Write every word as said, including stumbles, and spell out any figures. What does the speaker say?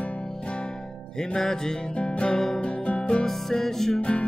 Imagine no possession.